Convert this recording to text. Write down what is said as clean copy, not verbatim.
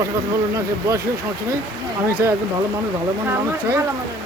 কথা বলবেন না, সে বয়স হোক সমস্যা নেই। আমি চাই একদম ভালো মানুষ, ভালো মনের মানুষ চাই। ভালো মনের।